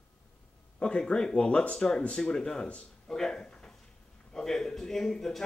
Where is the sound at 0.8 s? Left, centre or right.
Centre.